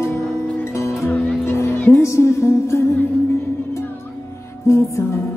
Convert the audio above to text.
人事纷纷，你走。